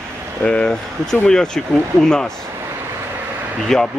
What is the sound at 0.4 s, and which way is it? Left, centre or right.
Speech, centre.